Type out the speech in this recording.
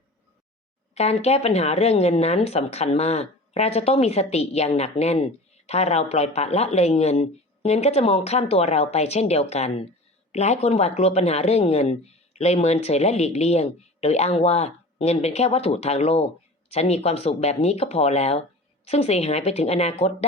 การแก้ปัญหาเรื่องเงินนั้นสำคัญมาก เราจะต้องมีสติอย่างหนักแน่น ถ้าเราปล่อยปละละเลยเงิน เงินก็จะมองข้ามตัวเราไปเช่นเดียวกัน หลายคนหวาดกลัวปัญหาเรื่องเงิน เลยเมินเฉยและหลีกเลี่ยง โดยอ้างว่าเงินเป็นแค่วัตถุทางโลก ฉันมีความสุขแบบนี้ก็พอแล้ว ซึ่งเสียหายไปถึงอนาคต